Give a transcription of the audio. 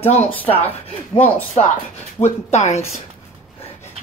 Don't stop, won't stop with the things.